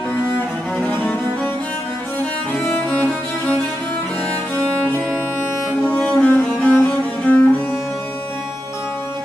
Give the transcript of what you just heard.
(no speech)